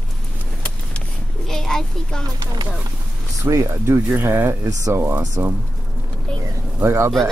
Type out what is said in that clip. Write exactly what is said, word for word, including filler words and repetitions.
Okay, I think I'm gonna go. Sweet, dude, your hat is so awesome. Like, I bet.